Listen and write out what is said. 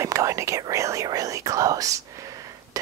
I'm going to get really, really close.